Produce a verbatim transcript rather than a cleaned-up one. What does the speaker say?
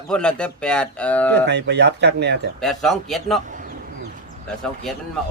พูดแล้วแต่แปดเอ่อ เพื่อให้ประหยัดกักแน่แต่ แปดสองเจ็ดเนาะ แปดสองเจ็ดมันมา